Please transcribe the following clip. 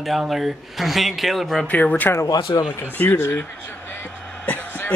Down there. Me and Caleb are up here. We're trying to watch it on the computer.